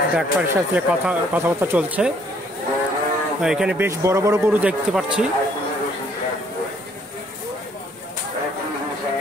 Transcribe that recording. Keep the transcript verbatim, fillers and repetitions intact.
ব্যাপারীর সাথে কথা কথাবার্তা চলছে। এখানে বেশ বড় বড় গরু দেখতে পাচ্ছি।